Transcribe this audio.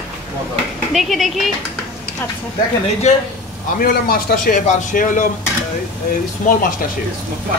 দেখি দেখি। আচ্ছা দেখেন, এই যে আমি হলাম মাস্টার শেফ আর সে হলো small master chef.